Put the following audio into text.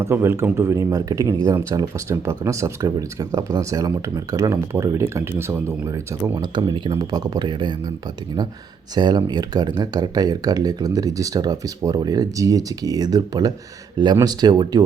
வணக்கம், welcome to Vinay marketing. இன்றைக்கி தான் நம்ம channel first time பார்க்கணும், சப்ஸ்கிரைப் பண்ணிச்சுக்கோங்க. அப்போ தான் சேலம் மற்றும் ஏற்காடில் நம்ம போகிற வீடியோ கண்டினியூஸாக வந்து உங்களை ரீச் ஆகும். வணக்கம். இன்றைக்கி நம்ம பார்க்க போகிற இடம் எங்கன்னு பார்த்தீங்கன்னா சேலம் ஏற்காடுங்க. கரெக்டாக ஏற்காடு லேக்லேருந்து ரிஜிஸ்டர் ஆஃபீஸ் போகிற வழியில் ஜிஹெச்சுக்கு எதிர்ப்பில் லெமன் ஸ்டே ஒட்டி.